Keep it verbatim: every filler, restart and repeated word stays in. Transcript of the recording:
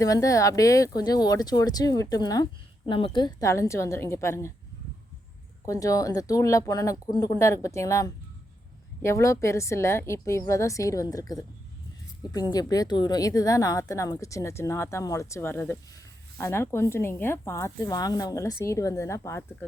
இது வந்து அப்படியே கொஞ்சம் உடச்சி உடச்சி விட்டோம்னா நமக்கு தழைஞ்சு வந்துடும். இங்கே பாருங்கள், கொஞ்சம் இந்த தூள்லாம் போனால் குண்டு குண்டாக இருக்குது பார்த்தீங்களா? எவ்வளோ பெருசு இல்லை, இப்போ இவ்வளோ தான் சீடு வந்திருக்குது. இப்போ இங்கே எப்படியோ தூவிடும். இதுதான் நாற்று நமக்கு சின்ன சின்ன நாற்றா முளைச்சி வர்றது. அதனால் கொஞ்சம் நீங்கள் பார்த்து வாங்கினவங்கெல்லாம் சீடு வந்ததுன்னா பார்த்துக்கோங்க.